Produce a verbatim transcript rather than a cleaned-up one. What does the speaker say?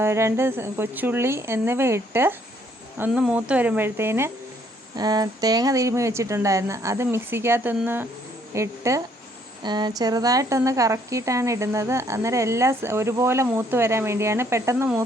രണ്ട് കൊച്ചുള്ളി എന്നിവയിട്ട് ഒന്ന് മൂത്ത് വരുമ്പോഴത്തേന് തേങ്ങ തിരുമ്മി വെച്ചിട്ടുണ്ടായിരുന്നു. അത് മിക്സിക്കകത്തൊന്ന് ഇട്ട് ചെറുതായിട്ടൊന്ന് കറക്കിയിട്ടാണ് ഇടുന്നത്. അന്നേരം എല്ലാം ഒരുപോലെ മൂത്ത് വരാൻ വേണ്ടിയാണ്. പെട്ടെന്ന്.